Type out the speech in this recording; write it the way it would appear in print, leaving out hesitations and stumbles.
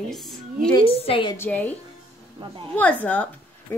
You didn't say a J. My bad. What's up?